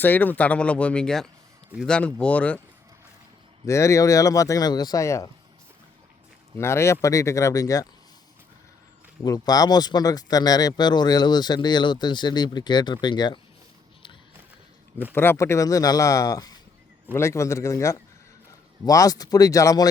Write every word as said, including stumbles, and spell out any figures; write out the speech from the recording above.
சைடும் தடமுள்ள பூமிங்க. இதுதான் எனக்கு போரு. இந்த ஏரியாவிலெல்லாம் பார்த்தீங்கன்னா விவசாயம் நிறைய பண்ணிகிட்டு இருக்கிற அப்படிங்க. உங்களுக்கு ஃபார்ம் ஹவுஸ் பண்ணுறதுக்கு நிறைய பேர் ஒரு எழுபது சென்ட், எழுபத்தஞ்சி சென்ட் இப்படி கேட்டிருப்பீங்க. இந்த ப்ராப்பர்ட்டி வந்து நல்லா விலைக்கு வந்திருக்குதுங்க. வாஸ்துப்படி ஜலமூலை.